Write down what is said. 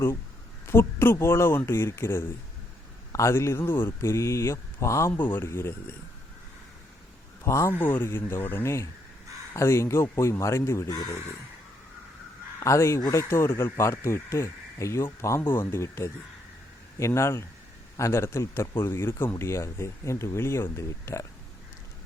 ஒரு புற்று போல ஒன்று இருக்கிறது. அதிலிருந்து ஒரு பெரிய பாம்பு வருகிறது. பாம்பு வருகின்ற உடனே அது எங்கேயோ போய் மறைந்து விடுகிறது. அதை உடைத்தவர்கள் பார்த்துவிட்டு, ஐயோ பாம்பு வந்து விட்டது, என்னால் அந்த இடத்தில் தற்பொழுது இருக்க முடியாது என்று வெளியே வந்து விட்டார்.